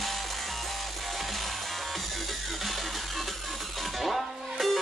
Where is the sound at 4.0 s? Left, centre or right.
Centre.